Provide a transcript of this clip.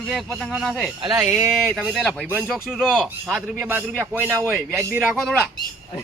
રૂપિયા એક પતંગના છે. અલા એ તમે તો એલા ભાઈબંધ છો કે શું છો? 7 રૂપિયા 12 રૂપિયા કોઈ ના હોય, વ્યાજબી રાખો થોડા.